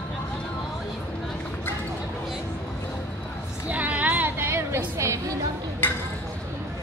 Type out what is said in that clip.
Yeah, that is he not.